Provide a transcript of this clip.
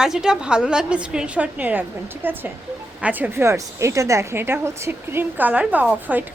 আর যেটা ভালো লাগবে স্ক্রিনশট নিয়ে রাখবেন, ঠিক আছে? আচ্ছা ভিউয়ার্স, এটা দেখেন, এটা হচ্ছে ক্রিম কালার বা অফ হোয়াইট।